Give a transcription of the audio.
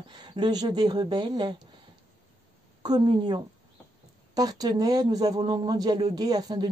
Le jeu des rebelles, communion. Partenaires, nous avons longuement dialogué afin de